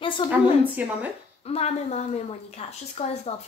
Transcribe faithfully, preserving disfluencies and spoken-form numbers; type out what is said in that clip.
Więc robimy. Amunicję mamy? Mamy, mamy, Monika. Wszystko jest dobrze.